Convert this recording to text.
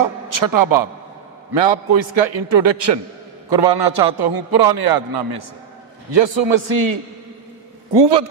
छठा बाब, मैं आपको इसका इंट्रोडक्शन करवाना चाहता हूं पुराने अहदनामे से। यसु मसीह कुव्वत।